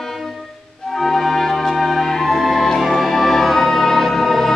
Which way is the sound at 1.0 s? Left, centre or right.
Centre.